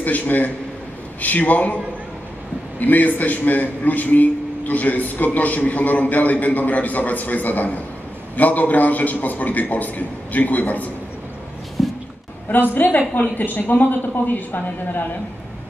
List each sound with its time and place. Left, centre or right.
0.0 s a man's voice: left
2.8 s a man's voice: left
11.8 s a sound: centre
12.7 s a man's voice: left